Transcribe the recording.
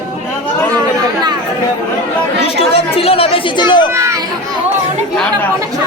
দুষ্টু কম ছিল না বেশি ছিল? অনেক।